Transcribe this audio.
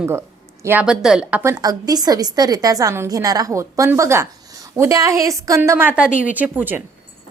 याबद्दल आपण अगदी सविस्तररित्या जाणून घेणार आहोत. पण बघा, उद्या आहे स्कंद माता देवीचे पूजन.